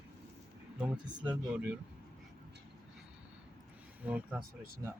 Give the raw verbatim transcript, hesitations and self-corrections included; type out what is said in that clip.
Domatesleri doğruyorum. Doğradıktan sonra içine.